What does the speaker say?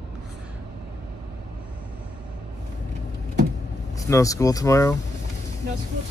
It's no school tomorrow? No school.